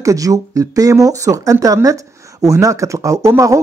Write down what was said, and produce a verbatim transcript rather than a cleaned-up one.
كتجيو ال paiement sur internet، وهنا كتلقاو au Maroc.